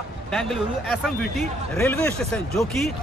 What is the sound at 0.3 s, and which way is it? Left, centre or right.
A man's voice, centre.